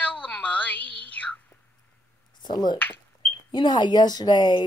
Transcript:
So look, you know how yesterday